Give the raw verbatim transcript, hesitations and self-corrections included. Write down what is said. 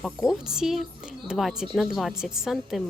Упаковці двадцять на двадцять сантиметрів.